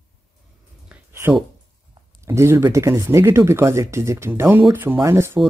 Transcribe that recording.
So this will be taken as negative because it is acting downward. So minus 4